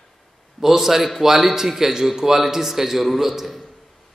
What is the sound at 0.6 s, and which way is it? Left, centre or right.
A man's voice, centre.